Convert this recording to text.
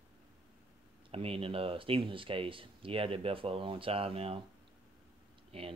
I mean, in Stevenson's case, he had that belt for a long time now. And